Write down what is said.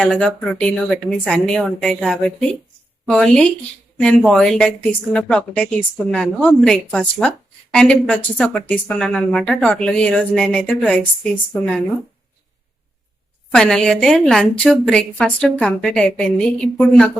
ఎలాగా protein, vitamins అన్నీ ఉంటాయి కాబట్టి ఓన్లీ నేను బాయిల్డ్ ఎగ్ తీసుకున్నప్పుడు ఒకటే తీసుకున్నాను బ్రేక్ఫాస్ట్లో. అండ్ ఇప్పుడు వచ్చేసి ఒకటి తీసుకున్నాను అనమాట. టోటల్గా ఈరోజు నేనైతే 2 ఎగ్స్ తీసుకున్నాను. ఫైనల్గా అయితే lunch, breakfast complete అయిపోయింది. ఇప్పుడు నాకు